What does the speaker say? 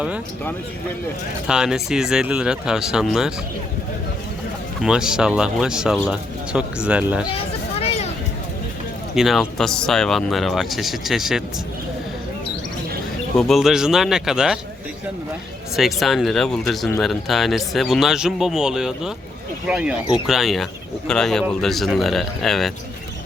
Abi? Tanesi 150. Tanesi 150 lira tavşanlar. Maşallah maşallah. Çok güzeller. Yine altta süs hayvanları var. Çeşit çeşit. Bu bıldırcınlar ne kadar? 80 lira. 80 lira bıldırcınların tanesi. Bunlar jumbo mu oluyordu? Ukrayna. Ukrayna. Ukrayna bıldırcınları. Evet.